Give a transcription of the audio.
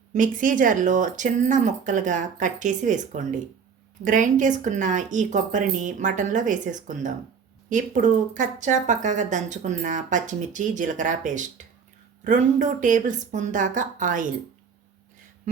Mixie జార్లో చిన్న ముక్కలుగా కట్ చేసి వేసుకోండి. గ్రైండ్ చేసుకున్న ఈ కొబ్బరిని మటన్లో వేసేసుకుందాం. ఇప్పుడు కచ్చా పక్కగా దంచుకున్న పచ్చిమిర్చి, జీలకర్ర paste, 2 table spoon దాకా ఆయిల్.